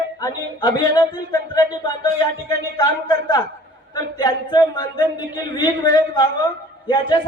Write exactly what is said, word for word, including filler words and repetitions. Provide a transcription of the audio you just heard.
आणि अभियानातील कंत्राटी बांधव या ठिकाणी काम करतात, तर त्यांचं मानधन देखील विहित वेळेत व्हावं याच्यासाठी.